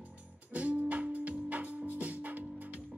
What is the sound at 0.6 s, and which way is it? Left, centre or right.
Music, right.